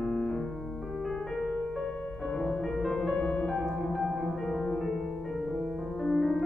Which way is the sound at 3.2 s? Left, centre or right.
Left.